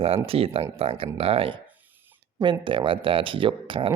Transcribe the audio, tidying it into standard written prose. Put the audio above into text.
ถานที่ต่างๆกันได้ เว้นแต่วาจาที่ยกขาน